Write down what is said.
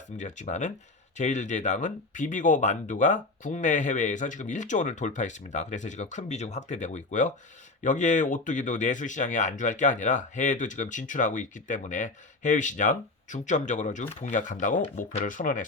말씀드렸지만은 제일제당은 비비고 만두가 국내 해외에서 지금 1조 원을 돌파했습니다. 그래서 지금 큰 비중 확대되고 있고요. 여기에 오뚜기도 내수 시장에 안주할 게 아니라 해외도 지금 진출하고 있기 때문에 해외 시장 중점적으로 지금 공략한다고 목표를 선언했습니다.